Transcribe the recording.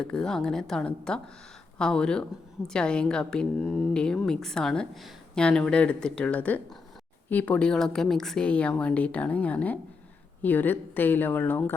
എടുക്കുക. അങ്ങനെ തണുത്ത ആ ഒരു ചായയും കാപ്പിന്റെയും മിക്സാണ് ഞാനിവിടെ എടുത്തിട്ടുള്ളത്. ഈ പൊടികളൊക്കെ മിക്സ് ചെയ്യാൻ വേണ്ടിയിട്ടാണ് ഞാൻ ഈ ഒരു തേയില വെള്ളവും.